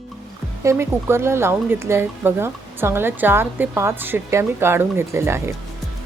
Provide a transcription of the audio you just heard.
हे मी कुकरला लावून घेतले आहेत बघा, चांगल्या 4 ते 5 शिट्ट्या मी काढून घेतलेल्या आहेत.